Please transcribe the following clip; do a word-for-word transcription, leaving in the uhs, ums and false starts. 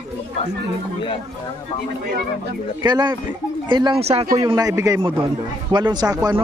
Kailan, ilang sako yung naibigay mo doon? Walong sako ano?